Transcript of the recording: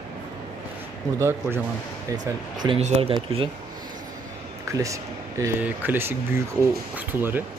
Burada kocaman Eyfel kulemiz var, gayet güzel. Klasik büyük o kutuları.